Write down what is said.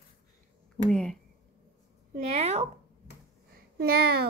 Where? Now? No.